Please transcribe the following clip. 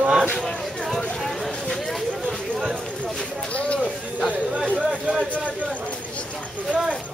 হ্যাঁ।